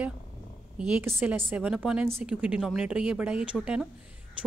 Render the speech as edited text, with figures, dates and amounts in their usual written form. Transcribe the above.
ये किससे लेस है, 1 अपॉन एन से, क्योंकि डिनोमिनेटर ये बड़ा ये छोटा है ना।